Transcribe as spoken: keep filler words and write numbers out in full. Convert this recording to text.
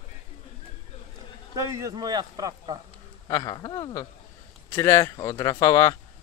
To już jest moja sprawka. Aha, no to tyle od Rafała.